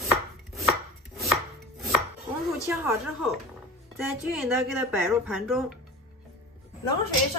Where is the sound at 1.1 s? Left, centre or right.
Centre.